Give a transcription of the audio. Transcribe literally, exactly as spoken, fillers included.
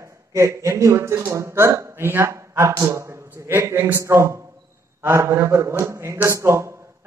કે એમની વચ્ચેનું અંતર અહીંયા આટલું આપેલું છે, એક એંગસ્ટ્રોમ, આર બરાબર વન એંગસ્ટ્રોમ.